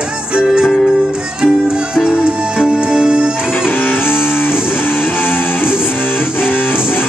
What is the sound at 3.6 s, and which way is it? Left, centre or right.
Music, left.